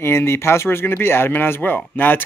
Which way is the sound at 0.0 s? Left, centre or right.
Left.